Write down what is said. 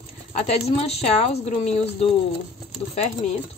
Até desmanchar os gruminhos do fermento.